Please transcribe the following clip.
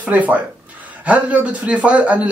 Free Fire. هذه لعبة Free Fire أنا.